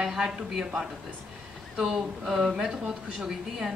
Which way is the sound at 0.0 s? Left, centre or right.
Centre.